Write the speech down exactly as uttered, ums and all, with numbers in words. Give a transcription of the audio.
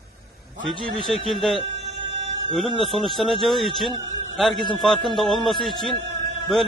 Feci bir şekilde ölümle sonuçlanacağı için, herkesin farkında olması için böyle.